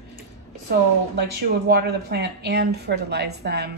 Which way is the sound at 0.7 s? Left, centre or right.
Right.